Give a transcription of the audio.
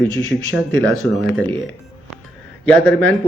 शिक्षा तिला सुनावण्यात आली आहे. या दरम्यान.